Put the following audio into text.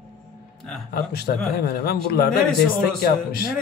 Heh, 60 dakika hemen hemen buralarda bir destek orası, yapmış.